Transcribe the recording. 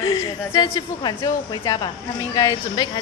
现在去付款就回家吧，他们应该准备开。